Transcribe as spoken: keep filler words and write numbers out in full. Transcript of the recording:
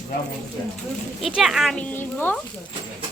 এটা আমি নিব।